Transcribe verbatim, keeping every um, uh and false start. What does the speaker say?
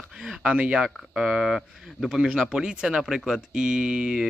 а не як е, допоміжна поліція, наприклад, і.